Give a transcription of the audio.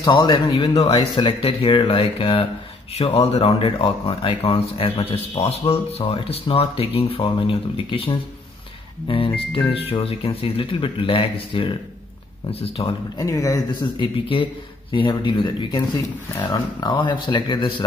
Install that, and even though I selected here like show all the rounded icons as much as possible, so it is not taking for many of the applications, and still it shows. You can see a little bit lag is there once installed. But anyway guys, this is APK, so you have to deal with it. You can see now I have selected this.